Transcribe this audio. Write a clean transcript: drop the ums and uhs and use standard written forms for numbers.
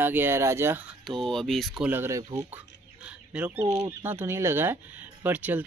आ गया है राजा, तो अभी इसको लग रहा है भूख। मेरे को उतना तो नहीं लगा है, पर चल।